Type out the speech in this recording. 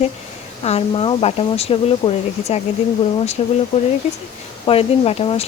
আর মাও বাটা মশলাগুলো করে রেখেছে, আগের দিন গুঁড়ো মশলাগুলো করে রেখেছে, পরের দিন বাটা মশলা।